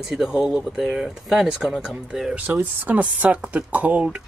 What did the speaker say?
See the hole over there. The fan is gonna come there, so it's gonna suck the cold